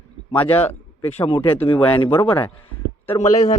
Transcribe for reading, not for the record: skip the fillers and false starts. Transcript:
माझ्यापेक्षा मोठे आहे तुम्ही वयाने, बरोबर आहे? तर मला एक सांगा.